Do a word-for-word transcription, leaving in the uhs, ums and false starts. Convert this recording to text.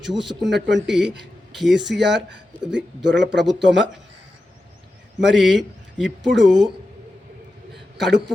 చూసుకున్నటువంటి కేసీఆర్ దొరల ప్రభుత్వమా? మరి ఇప్పుడు కడుపు.